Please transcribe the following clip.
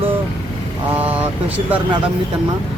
तहसीलदार मॅडमनी त्यांना.